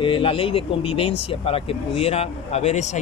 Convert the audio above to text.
La ley de convivencia para que pudiera haber esa